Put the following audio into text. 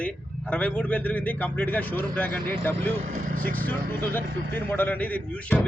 63,000 తిరిగింది. కంప్లీట్గా showroom track అండి. W6, 2015 model అండి. ఇది న్యూ షేప్.